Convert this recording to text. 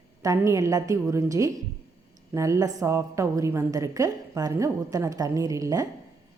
தண்ணி எல்லாத்தையும் உறிஞ்சி நல்லா சாஃப்டாக ஊறி வந்திருக்கு. பாருங்கள், ஊற்றின தண்ணீர் இல்லை.